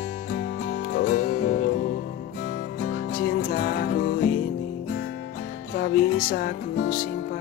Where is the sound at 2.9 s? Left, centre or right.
Left.